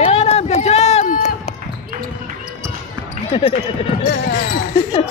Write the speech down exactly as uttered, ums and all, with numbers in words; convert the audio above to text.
Adam, good job.